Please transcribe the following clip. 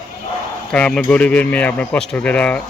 কারণ আপনার গরিবের মেয়ে, আপনার কষ্ট করে।